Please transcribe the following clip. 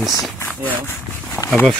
Ist. Ja. Aber